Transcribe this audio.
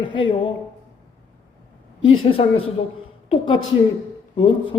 해요. 이 세상에서도 똑같이.